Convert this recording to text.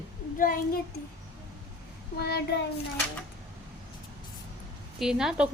Drawing येते मला, drawing नाही येत. ती নাটক।